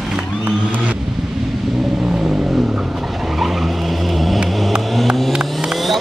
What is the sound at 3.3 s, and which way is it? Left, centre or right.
Vehicle, centre.